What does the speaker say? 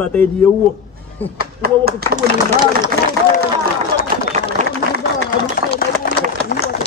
Te di uwo. Uwo wo ke kuwo ni.